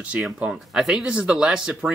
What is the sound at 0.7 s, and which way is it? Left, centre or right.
Speech, centre.